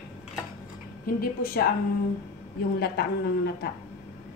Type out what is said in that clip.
Hindi po siya ang yung lata ng lata.